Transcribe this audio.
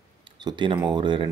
சுற்றி நம்ம ஒரு